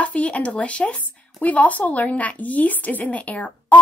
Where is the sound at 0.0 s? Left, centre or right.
Left.